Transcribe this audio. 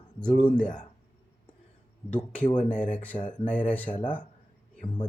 जुळवून द्या. दुःखी व नैराश्याला हिंमत.